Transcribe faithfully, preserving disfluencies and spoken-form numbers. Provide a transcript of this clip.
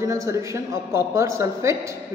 Solution of copper sulfate.